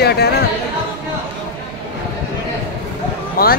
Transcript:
हटे ना।